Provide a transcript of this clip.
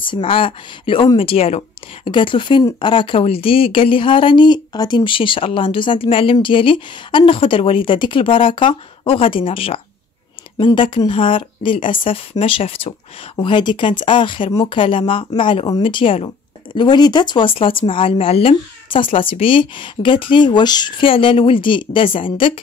مع الام ديالو، قالت له فين راك ولدي؟ قال لها راني غادي نمشي ان شاء الله ندوز عند المعلم ديالي ناخذ الوالدة ديك البركة وغادي نرجع. من ذاك النهار للأسف ما شافته، وهذه كانت آخر مكالمة مع الام ديالو. الوالدة تواصلت مع المعلم، اتصلت به قالت ليه واش فعلا ولدي داز عندك؟